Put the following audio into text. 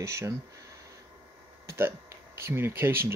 But that communication